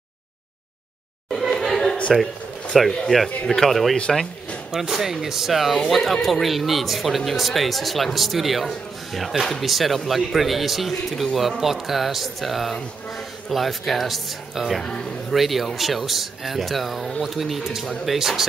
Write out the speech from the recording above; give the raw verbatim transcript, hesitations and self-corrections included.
So, so yeah, Ricardo, what are you saying? What I'm saying is uh, what Aqua really needs for the new space is like a studio Yeah. that could be set up like pretty easy to do a podcast, um, live cast, um, Yeah. radio shows. And Yeah. uh, what we need is like basic.